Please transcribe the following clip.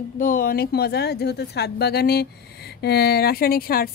তো অনেক মজা, যেহেতু ছাদ বাগানে রাসায়নিক সার।